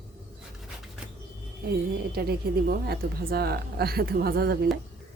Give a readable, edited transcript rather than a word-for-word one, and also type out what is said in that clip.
এই যে এটা রেখে দিব, এত ভাজা যাবে না।